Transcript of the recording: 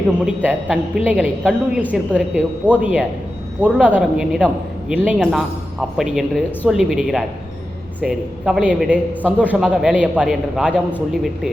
முடித்த தன் பிள்ளைகளை கல்லூரியில் சேர்ப்பதற்கு போதிய பொருளாதாரம் என்னிடம் இல்லைங்கண்ணா அப்படி என்று சொல்லிவிடுகிறார். சரி, கவலையை விடு, சந்தோஷமாக வேலையை பார் என்று ராஜாவும் சொல்லிவிட்டு.